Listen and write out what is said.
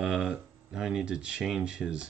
Now I need to change his.